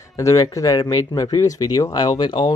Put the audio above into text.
The record that I made in my previous video. I will all